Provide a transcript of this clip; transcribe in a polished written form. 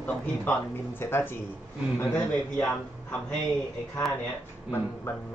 ตรงที่ตอน min theta g มันก็จะไปพยายามทำให้ไอ้ค่าเนี้ยมัน